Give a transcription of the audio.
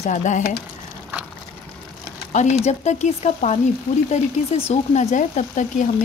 ज़्यादा है। और ये जब तक कि इसका पानी पूरी तरीके से सूख ना जाए तब तक ये हमें।